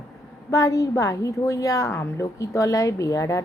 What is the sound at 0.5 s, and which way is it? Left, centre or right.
A woman's voice, left.